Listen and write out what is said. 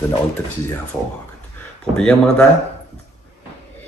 Den Alter sind sie hervorragend. Probieren wir den.